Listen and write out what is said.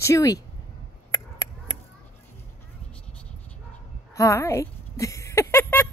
Chewy. Hi.